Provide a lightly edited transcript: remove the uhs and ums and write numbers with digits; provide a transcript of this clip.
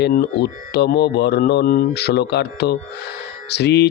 উত্তম বর্ণন। শ্লোকার্থ। শ্রী।